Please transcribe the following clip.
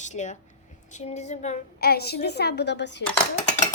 Başlıyor. Şimdi de ben Evet, şimdi sen buna basıyorsun.